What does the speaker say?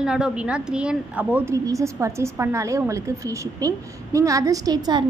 அப்படின்னா 3 and above 3 pieces purchase பண்ணாலே உங்களுக்கு ஃப்ரீ ஷிப்பிங். நீங்கள் அதர் ஸ்டேட்ஸாக.